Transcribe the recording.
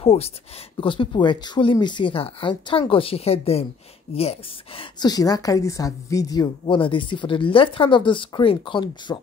Post because people were truly missing her, and thank God she heard them. Yes. So she now carried this her video, one of they see for the left hand of the screen, come drop.